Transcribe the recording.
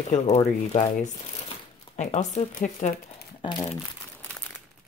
Particular order, you guys. I also picked up